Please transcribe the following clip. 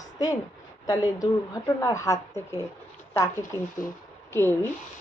আসতেন, তাহলে দুর্ঘটনার হাত থেকে তাকে কিন্তু কেউই।